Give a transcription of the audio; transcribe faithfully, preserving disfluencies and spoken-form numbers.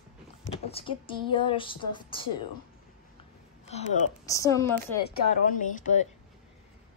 Let's get the other stuff too. Oh, some of it got on me, but.